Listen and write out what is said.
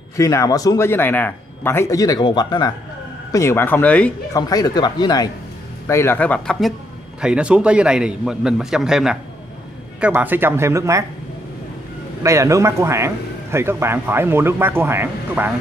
Khi nào mà xuống tới dưới này nè, bạn thấy ở dưới này còn một vạch nữa nè. Có nhiều bạn không để ý, không thấy được cái vạch dưới này. Đây là cái vạch thấp nhất, thì nó xuống tới dưới này thì mình phải châm thêm nè. Các bạn sẽ châm thêm nước mát. Đây là nước mát của hãng, thì các bạn phải mua nước mát của hãng, các bạn.